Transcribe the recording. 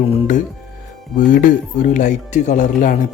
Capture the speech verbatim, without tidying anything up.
ഉണ്ട്. വീട് ഒരു ലൈറ്റ് കളറിലാണ്.